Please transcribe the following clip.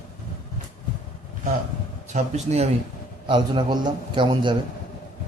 26 নিয়ে আমি আলোচনা করলাম কেমন যাবে।